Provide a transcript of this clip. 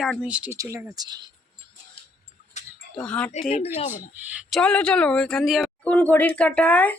আর মিষ্টি চলে গেছে। তো হাঁটতে চলো চলো এখান দিয়ে। কোন ঘড়ির কাটায়।